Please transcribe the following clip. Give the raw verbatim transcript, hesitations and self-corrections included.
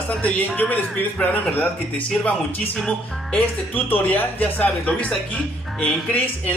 Bastante bien, yo me despido esperando en verdad que te sirva muchísimo este tutorial. Ya sabes, lo viste aquí en Chris en